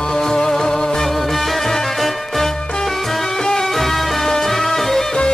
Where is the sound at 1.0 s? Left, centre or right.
Centre.